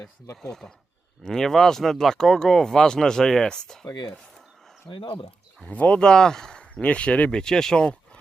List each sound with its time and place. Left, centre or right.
0.4 s speech: centre
4.9 s speech: centre
5.6 s speech: left
6.1 s speech: centre
6.8 s speech: left